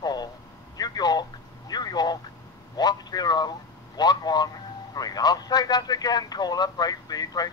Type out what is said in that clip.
4, New York, New York, 10113. I'll say that again, caller. Praise be, praise.